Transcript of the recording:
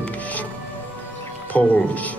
Poles.